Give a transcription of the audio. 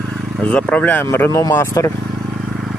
Заправляємо Renault Master.